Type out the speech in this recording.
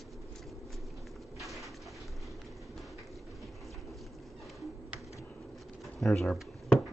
There's our